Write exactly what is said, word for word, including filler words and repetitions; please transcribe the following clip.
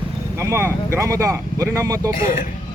ನಮ್ಮ ಗ್ರಾಮದ ಬರಿಣಮ್ಮ ತೋಪು.